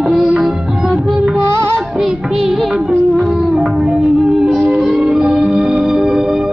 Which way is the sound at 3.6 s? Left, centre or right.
Centre.